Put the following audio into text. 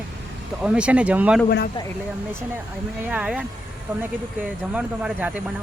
તો અમે છે ને જમવાનું બનાવતા, એટલે અમને છે ને અમે અહીંયા આવ્યા ને તો અમને કીધું કે જમવાનું તમારે જાતે બનાવવાનું.